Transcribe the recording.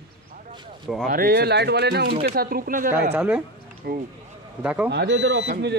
तो आप अरे, ये लाइट वाले ना, उनके साथ रुकना जरा. काय चालू आहे? दाखव. आ जाओ इधर ऑफिस में.